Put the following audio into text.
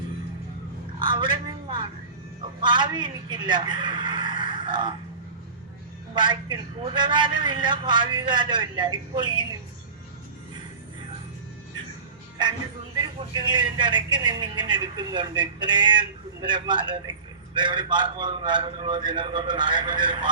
അവിടെ നിന്നാണ്. ഭാവി എനിക്കില്ല. ബാക്കിൽ ഭൂതകാലമില്ല, ഭാവികാലമില്ല. ഇപ്പോൾ ഈ നിമിഷം രണ്ട് സുന്ദരി കുട്ടികൾ ഇതിന്റെ ഇടയ്ക്ക് നിന്ന് ഇങ്ങനെ എടുക്കുന്നുണ്ട്, ഇത്രയും സുന്ദരന്മാരുടെ ഇടയ്ക്ക്. ഒരു പാട്ട് പാടുന്ന. ഇന്നലെ തൊട്ട് നായകന്റെ ഒരു.